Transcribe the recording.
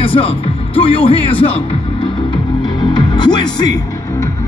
Hands up. Throw your hands up. Quincy.